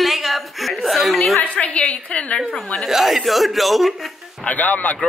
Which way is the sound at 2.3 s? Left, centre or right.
Centre.